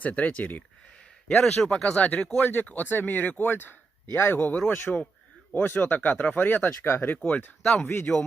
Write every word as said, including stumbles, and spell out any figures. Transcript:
Третій рік. Я вирішив показати рекольдик. Оце мій рекольд. Я його вирощував. Ось така трафареточка, рекольд. Там відео.